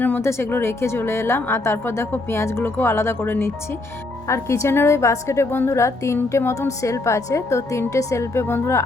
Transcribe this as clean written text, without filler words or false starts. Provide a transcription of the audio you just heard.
মধ্যে সেগুলো রেখে চলে এলাম। আর তারপর দেখো পেঁয়াজগুলোকেও আলাদা করে নিচ্ছি। আর কিচেনের ওই বাস্কেটে বন্ধুরা তিনটে মতন সেলফ আছে, তো তিনটে সেলফে বন্ধুরা।